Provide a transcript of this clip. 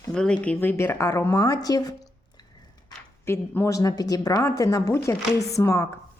Великий вибір ароматів. Можна підібрати на будь-який смак.